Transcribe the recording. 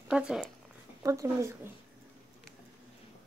That's it. What's the music?